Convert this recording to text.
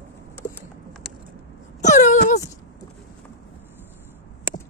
Arabada bas.